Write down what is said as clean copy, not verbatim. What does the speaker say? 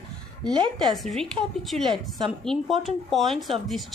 Let us recapitulate some important points of this